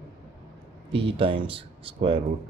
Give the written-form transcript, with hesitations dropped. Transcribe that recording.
P times square root.